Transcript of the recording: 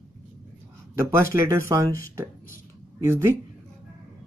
The first letter from is the.